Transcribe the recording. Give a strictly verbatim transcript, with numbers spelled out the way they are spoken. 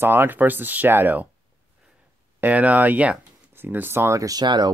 Sonic versus Shadow. And, uh, yeah. See, there's Sonic and Shadow.